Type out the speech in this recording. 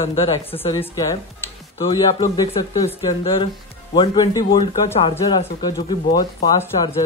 अंदर एक्सेसरीज क्या है। तो ये आप लोग देख सकते हो, इसके अंदर 120 वोल्ट का चार्जर आ चुका है, जो कि बहुत फास्ट चार्जर।